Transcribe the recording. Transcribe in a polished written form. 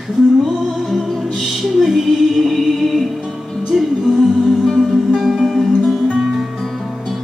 В роще мои дерева.